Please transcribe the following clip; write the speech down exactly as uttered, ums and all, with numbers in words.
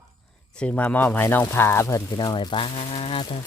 ซื้อมามอบให้น้องผาเพิ่นพี่น้องไอ้ป้าเถอะ.